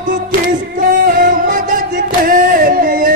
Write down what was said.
किसको मदद के लिए।